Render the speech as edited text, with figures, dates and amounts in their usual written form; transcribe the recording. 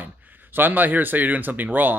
So I'm not here to say you're doing something wrong.